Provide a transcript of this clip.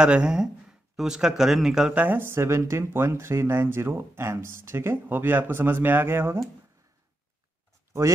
रहे हैं तो उसका करंट निकलता है 17.390 एम्प्स। ठीक है, होप ये आपको समझ में आ गया होगा। और ये।